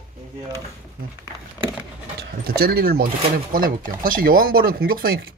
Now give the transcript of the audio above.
안녕하세요. 자, 일단 젤리를 먼저 꺼내볼게요. 사실 여왕벌은 공격성이